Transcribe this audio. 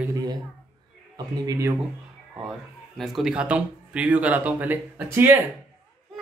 देख रही है अपनी वीडियो को, और मैं इसको दिखाता हूँ, प्रीव्यू कराता हूँ पहले। अच्छी है।